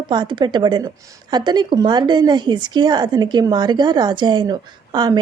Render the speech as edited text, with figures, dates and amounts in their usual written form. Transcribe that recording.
పాతిపెట్టబడెను. అతని కుమారుడైన హిజ్కియా అతనికి మారుగా రాజాయెను. ఆమేన్.